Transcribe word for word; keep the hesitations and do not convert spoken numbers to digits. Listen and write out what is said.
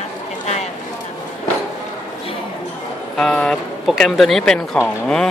ใช้ได้อะ เอ่อโปรแกรมตัวนี้เป็นของ